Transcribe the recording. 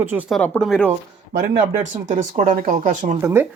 చూస్తారు. అప్పుడు మీరు మరిన్ని అప్డేట్స్ని తెలుసుకోవడానికి అవకాశం ఉంటుంది.